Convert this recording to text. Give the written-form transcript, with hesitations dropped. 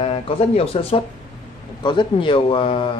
Có rất nhiều sơ suất, có rất nhiều.